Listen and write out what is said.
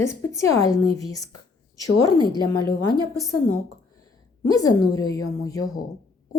Це спеціальний віск, чорний для малювання писанок. Ми занурюємо його у